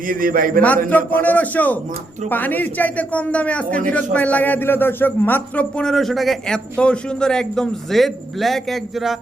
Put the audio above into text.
দিয়ে দিয়ে ভাই। মাত্র 1500। মাত্র। পানির চাইতে কম দামে আজকে ফিরোজ ভাই লাগাই দিল দর্শক, মাত্র 1500 টাকা। এত সুন্দর একদম জেড ব্ল্যাক এক জোড়া।